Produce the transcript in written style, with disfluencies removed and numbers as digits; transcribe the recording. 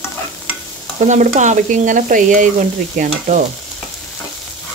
അപ്പോൾ നമ്മുടെ പാവയ്ക്ക ഇങ്ങനെ ഫ്രൈ ആയിക്കൊണ്ടിരിക്കുകയാണ് കേട്ടോ.